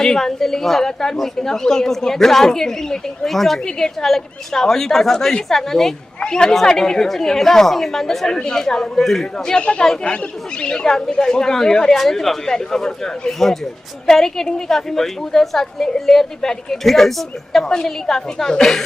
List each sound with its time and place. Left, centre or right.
0.0 s speech: centre
9.5 s speech: left